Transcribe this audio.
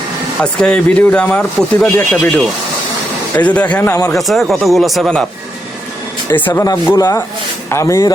আজকে এই ভিডিওটা আমার প্রতিবাদী একটা ভিডিও। এই যে দেখেন আমার কাছে কতগুলো 7 আপ। এই 7 আপগুলা আমি।